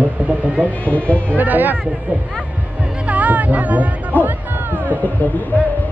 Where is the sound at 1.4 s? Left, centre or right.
Right.